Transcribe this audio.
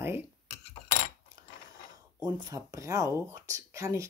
Und verbraucht kann ich.